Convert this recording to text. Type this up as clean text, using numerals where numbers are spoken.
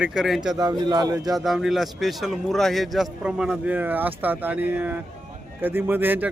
यांच्या दावणीला आलं, ज्या दावणीला स्पेशल मुरा हे जास्त प्रमाणात असतात आणि कधीमध्ये यांच्या.